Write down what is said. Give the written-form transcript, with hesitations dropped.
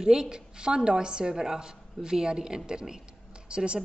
Direk van daai server af via die internet. So dis 'n